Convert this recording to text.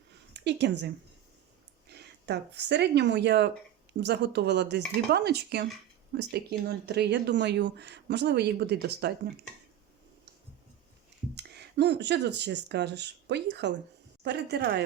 І кінзи. Так, в середньому я заготовила десь дві баночки, ось такі 0,3. Я думаю, можливо, їх буде й достатньо. Ну, що тут ще скажеш? Поїхали. Перетираю.